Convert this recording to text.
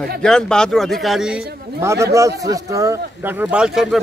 Gyan Bahadur Adhikari, Madhavlal Shrestha, doctor Balchandra.